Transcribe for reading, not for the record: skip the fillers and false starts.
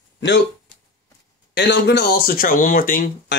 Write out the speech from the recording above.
Nope. And I'm going to also try one more thing.